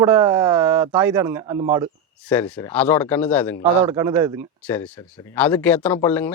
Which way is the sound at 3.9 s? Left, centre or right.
Centre.